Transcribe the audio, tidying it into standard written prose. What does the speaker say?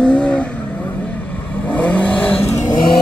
(no speech)